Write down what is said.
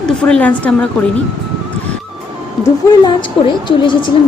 দুপুরের লাঞ্চটা আমরা করিনি। দুপুরে লাঞ্চ করে চলে এসেছিলাম।